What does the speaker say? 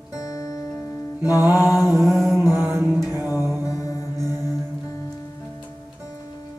마음 한편엔.